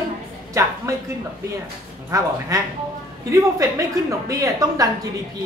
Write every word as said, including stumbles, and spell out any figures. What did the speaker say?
จะไม่ขึ้นดอกเบี้ยผมภาพบอกนะฮะ ทีนี้พอเฟดไม่ขึ้นดอกเบี้ยต้องดัน จี ดี พี.